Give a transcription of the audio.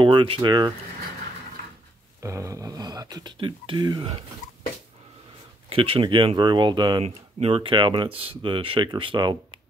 Storage there. Kitchen again, very well done. Newer cabinets, the shaker style.